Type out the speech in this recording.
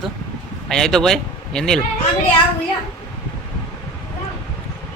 અહીંયા તો ભાઈ એનિલ. આગળ આવું.